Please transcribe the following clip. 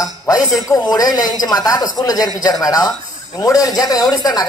వయసు ఎక్కువ 3 ఏళ్ళు వేయించి మా తాత స్కూల్లో చేర్పించాడు మేడం. ఈ 3 ఏళ్ళు జీతం ఎవడిస్తాడు నాకు?